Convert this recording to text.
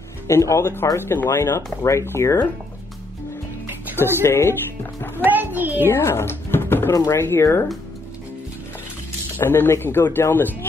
And all the cars can line up right here to stage. Ready. Yeah. Put them right here. And then they can go down this